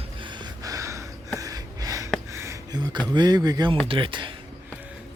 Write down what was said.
इವಾಗ वेगवेगळ्या मुद्रा आहेत.